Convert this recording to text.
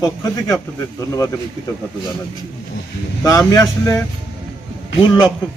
পক্ষ থেকে আপনাদের ধন্যবাদ এবং কৃতজ্ঞতা জানাচ্ছি। তা আমি আসলে মূল লক্ষ্য।